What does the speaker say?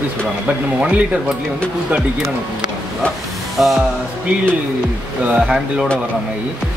சொல்கிறாங்க. பட் நம்ம 1 லிட்டர் பாட்டிலே வந்து 230க்கே நம்ம கொடுக்குறோம். ஆக்சுவலாக ஸ்டீல் ஹேண்டிலோட வர்ற மாதிரி.